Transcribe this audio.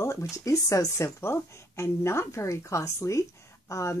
Which is so simple and not very costly.